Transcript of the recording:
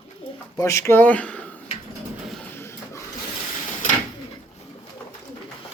Başka?